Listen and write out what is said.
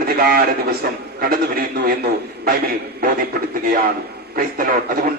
പ്രതികാര ദിവസം കടന്നു വരുന്നു എന്ന് ബൈബിൾ ബോധ്യപ്പെടുത്തുകയാണ്. Praise the Lord. അതുകൊണ്ട്.